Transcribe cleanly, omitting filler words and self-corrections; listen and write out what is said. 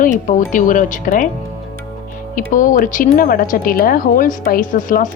இப்போ ஊற்றி ஊற வச்சுக்கிறேன். இப்போது ஒரு சின்ன வடைச்சட்டியில் ஹோல் ஸ்பைசஸ்லாம்.